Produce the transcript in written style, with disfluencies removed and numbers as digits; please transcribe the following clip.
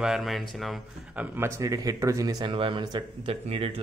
Environments, much needed heterogeneous environments that needed.